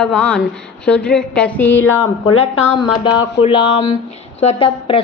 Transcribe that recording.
वान् सुदृष्टशीलां कुलटां मदाकुलां। स्वतः।